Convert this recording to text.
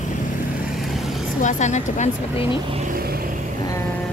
Suasana depan seperti ini.